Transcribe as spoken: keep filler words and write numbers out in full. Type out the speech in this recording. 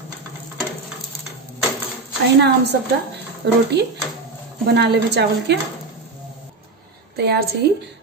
अहिना हम सबटा रोटी बना लेबै चावल के। तैयार छै।